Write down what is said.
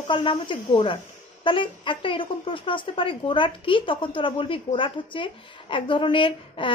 Local নাম হচ্ছে গোরাট। তাহলে একটা এরকম প্রশ্ন আসতে পারে, গোরাট কি? তখন তোরা বলবি গোরাট হচ্ছে এক ধরনের